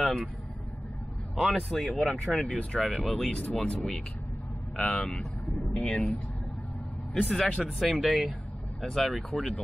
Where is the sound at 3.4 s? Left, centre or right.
Centre.